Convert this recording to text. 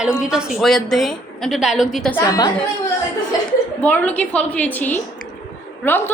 Dialogue দিতাছি। ওই দেহি। একটা ডায়লগ দিতাছি আবার। বড় লোকই ফল খেয়েছি, রং।